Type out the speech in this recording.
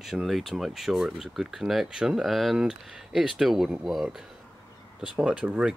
Lead to make sure it was a good connection, and it still wouldn't work. Despite a